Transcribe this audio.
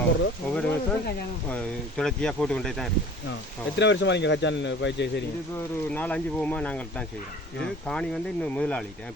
ஒவ்வொரு வருஷம் தொடர்ச்சியாக போட்டு கொண்டே தான் இருக்கு. எத்தனை வருஷமா நீங்கள் கச்சான் பயிற்சி செய்றீங்க? இது இப்போ ஒரு 4-5 போகமாக நாங்கள் தான் செய்கிறோம். இது காணி வந்து இன்னும் முதலாளிட்டேன்.